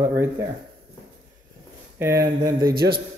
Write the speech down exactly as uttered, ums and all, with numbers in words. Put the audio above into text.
Right there. And then they just